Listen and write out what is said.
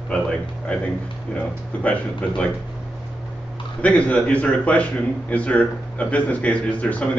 But like, I think, you know, the question, but like, the thing is, is there a question, is there a business case, is there something